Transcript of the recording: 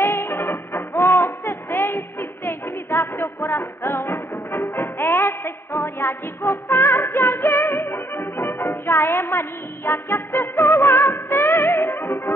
Você tem, se tem que me dar seu coração. Essa história de gostar de alguém já é mania que as pessoas têm.